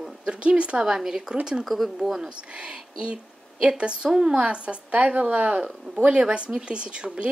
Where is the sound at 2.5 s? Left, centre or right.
Right.